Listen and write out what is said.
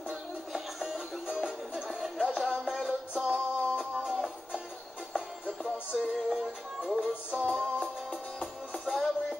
N'a jamais le temps de penser au sans-abri.